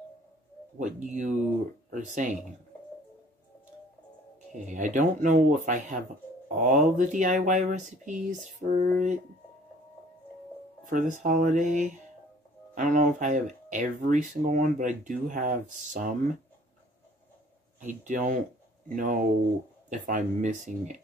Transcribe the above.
what you are saying. Okay, I don't know if I have all the DIY recipes for it, for this holiday. I don't know if I have every single one, but I do have some. I don't know if I'm missing